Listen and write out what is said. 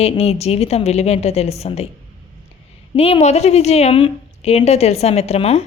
నీ జీవితం విలువేంటో తెలుస్తుంది. నీ మొదటి విజయం ఏంటో తెలుసా మిత్రమా?